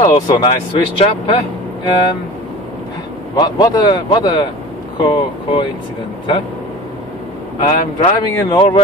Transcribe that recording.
Also nice Swiss chap, huh? What a coincidence, huh? I'm driving in Norway.